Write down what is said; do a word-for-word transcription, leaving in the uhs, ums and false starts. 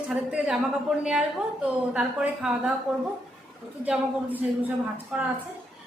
ছাদের থেকে জামা কাপড় নিয়ে আসবো, তো তারপরে খাওয়া দাওয়া করবো। প্রচুর জামা কাপড় সেগুলো সব ভাঁজ করা আছে।